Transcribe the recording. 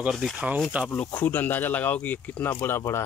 अगर दिखाऊं तो आप लोग खुद अंदाज़ा लगाओ कि ये कितना बड़ा बड़ा।